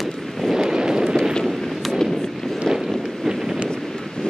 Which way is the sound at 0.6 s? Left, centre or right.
Centre.